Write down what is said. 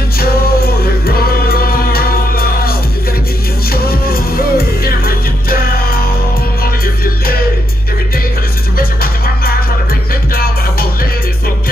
Control it, roll on, roll on. You gotta get control. It'll break you down, only if you let it. Every day for the situation rocking my mind, trying to break me down, but I won't let it. Forget.